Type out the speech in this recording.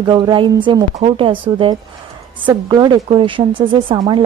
गौराईंचे मुखवटे असू देत, सगळं डेकोरेशनचं जे सामान.